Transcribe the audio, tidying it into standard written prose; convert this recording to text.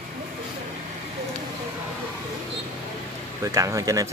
Vừa cận hơn cho anh em.